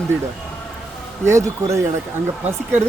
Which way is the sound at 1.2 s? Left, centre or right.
Right.